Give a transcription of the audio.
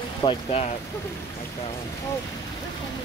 Like that. Like that one. Oh.